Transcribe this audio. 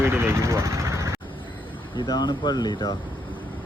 വീഡിയോയിലേക്ക് പോവാം. ഇതാണ് പള്ളി കേട്ടോ.